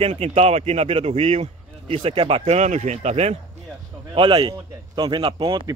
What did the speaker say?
Pequeno quintal aqui na beira do rio. Isso aqui é bacana, gente, tá vendo? Olha aí, estão vendo a ponte.